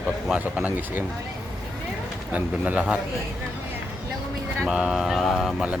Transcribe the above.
Pag pumasok ka ng SM, nandun na lahat. Malamig.